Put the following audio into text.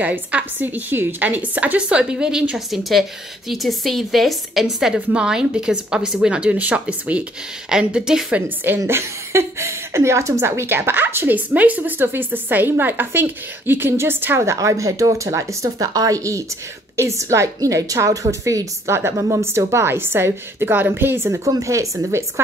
It's absolutely huge, and I just thought it'd be really interesting for you to see this instead of mine, because obviously we're not doing a shop this week, and the difference in the items that we get. But actually most of the stuff is the same. Like, I think you can just tell that I'm her daughter. Like, the stuff that I eat is like, you know, childhood foods like that my mum still buys. So the garden peas and the crumpets and the Ritz.